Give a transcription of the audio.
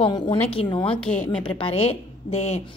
Con una quinoa que me preparé de